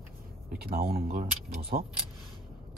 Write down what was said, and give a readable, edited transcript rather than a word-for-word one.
이렇게 나오는 걸 넣어서.